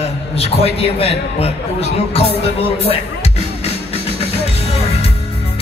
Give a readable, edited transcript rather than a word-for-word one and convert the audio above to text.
It was quite the event, but it was a little cold and a little wet.